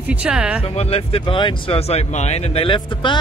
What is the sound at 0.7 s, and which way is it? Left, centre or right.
Speech, left.